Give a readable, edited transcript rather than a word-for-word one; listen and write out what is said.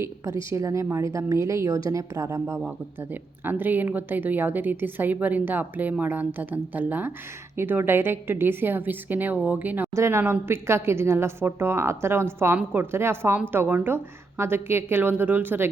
ಪರಿಶೀಲನೆ ಮಾಡಿದ ಮೇಲೆ ಯೋಜನೆ ಪ್ರಾರಂಭವಾಗುತ್ತದೆ. ಅಂದರೆ ಏನು ಗೊತ್ತಾ, ಇದು ಯಾವುದೇ ರೀತಿ ಸೈಬರಿಂದ ಅಪ್ಲೈ ಮಾಡೋ ಅಂಥದ್ದಂತಲ್ಲ. ಇದು ಡೈರೆಕ್ಟ್ DC ಆಫೀಸ್ಗೆ ಹೋಗಿ ನಾವು, ಅಂದರೆ ನಾನೊಂದು ಪಿಕ್ ಹಾಕಿದ್ದೀನಲ್ಲ ಫೋಟೋ, ಆ ಥರ ಒಂದು ಫಾರ್ಮ್ ಕೊಡ್ತಾರೆ. ಆ ಫಾರ್ಮ್ ತೊಗೊಂಡು ಅದಕ್ಕೆ ಕೆಲವೊಂದು ರೂಲ್ಸು.